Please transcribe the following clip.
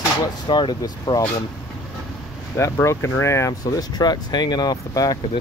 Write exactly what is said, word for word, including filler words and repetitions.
This is what started this problem. That broken ram. So this truck's hanging off the back of this.